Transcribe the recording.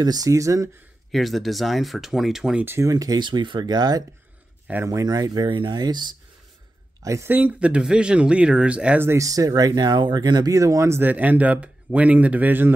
The season. Here's the design for 2022 in case we forgot. Adam Wainwright, very nice. I think the division leaders, as they sit right now, are going to be the ones that end up winning the division.